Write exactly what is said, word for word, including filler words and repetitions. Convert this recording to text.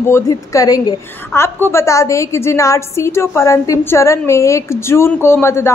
संबोधित करेंगे। आपको बता दें कि जिन आठ सीटों पर अंतिम चरण में एक जून को मतदान।